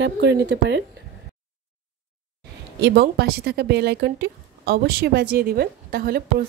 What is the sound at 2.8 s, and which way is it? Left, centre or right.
Speech, right.